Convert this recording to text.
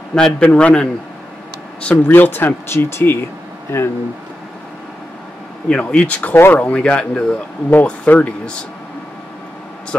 And I'd been running some RealTemp GT, and you know, each core only got into the low 30s. So